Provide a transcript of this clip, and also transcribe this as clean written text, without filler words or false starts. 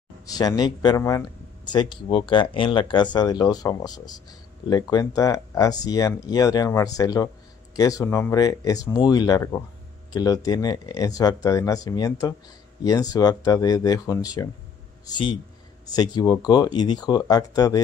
Shanik Berman se equivoca en la casa de los famosos. Le cuenta a Cian y Adrián Marcelo que su nombre es muy largo, que lo tiene en su acta de nacimiento y en su acta de defunción. Sí, se equivocó y dijo acta de